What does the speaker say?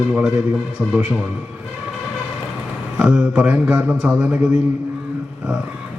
വളരെയധികം സന്തോഷമുണ്ട്. അത് പറയാൻ കാരണം, സാധാരണഗതിയിൽ